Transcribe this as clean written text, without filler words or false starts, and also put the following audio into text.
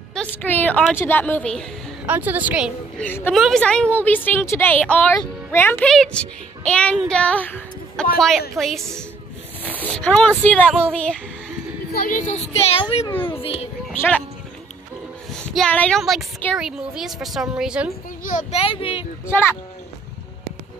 The screen onto that movie. Onto the screen. The movies I will be seeing today are Rampage and A Quiet Place. I don't want to see that movie. Because it's a scary movie. Shut up. Yeah, and I don't like scary movies for some reason. You're a baby. Shut up.